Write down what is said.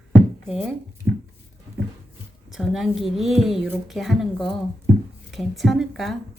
네. 전환 길이 이렇게 하는 거 괜찮을까?